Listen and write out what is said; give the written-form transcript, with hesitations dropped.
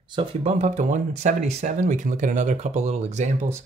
So if you bump up to 177, we can look at another couple little examples.